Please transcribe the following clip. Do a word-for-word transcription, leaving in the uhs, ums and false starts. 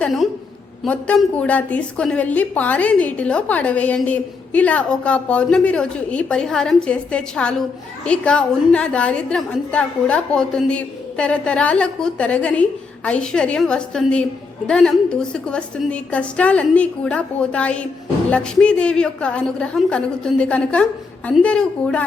మొత్తం కూడా తీసుకొని వెళ్ళి పారే నీటిలో పాడవేయండి. ఇలా ఒక పౌర్ణమి రోజు ఈ పరిహారం చేస్తే చాలు, ఇక ఉన్న దారిద్ర్యం అంతా కూడా పోతుంది. తరతరాలకు తరగని ఐశ్వర్యం వస్తుంది, ధనం దూసుకు వస్తుంది, కష్టాలన్నీ కూడా పోతాయి, లక్ష్మీదేవి యొక్క అనుగ్రహం కలుగుతుంది. కనుక అందరూ కూడా.